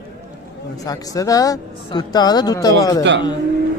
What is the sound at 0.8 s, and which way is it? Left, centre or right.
Speech, centre.